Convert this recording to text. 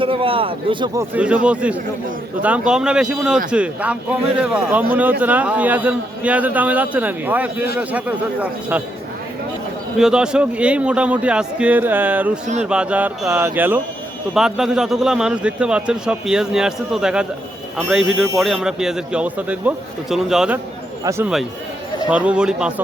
225। 225। তো দাম কম না বেশি মনে হচ্ছে? দাম কমই রে বা। কম মনে হচ্ছে না? পেঁয়াজের দামে যাচ্ছে নাকি? হয়, পেঁয়াজের সাথে চলে যাচ্ছে। প্রিয় দর্শক, এই মোটামুটি আজকের রসুনের বাজার গেল। তো বাদ বাকি যতগুলো মানুষ দেখতে পাচ্ছেন সব পেঁয়াজ নিয়ে আসছে। তো আমরা এই ভিডিওর পরে আমরা পেঁয়াজের কি অবস্থা দেখব। তো চলুন যাওয়া যাক। আসুন ভাই, সর্বোপরি 5।